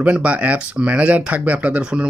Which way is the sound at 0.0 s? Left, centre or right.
Right.